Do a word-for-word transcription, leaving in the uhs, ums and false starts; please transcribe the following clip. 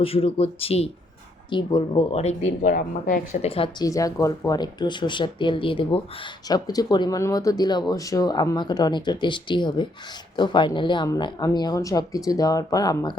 শুরু করছি, কি বলবো, অনেক দিন পর আম্মাকে একসাথে খাচ্ছি, যা গল্প। আর একটু সর্ষের তেল দিয়ে দেবো, সব কিছু পরিমাণ মতো দিলে অবশ্য আম্মাখাটা অনেকটা টেস্টি হবে। তো ফাইনালি আমরা আমি এখন সব কিছু দেওয়ার পর আম্মা।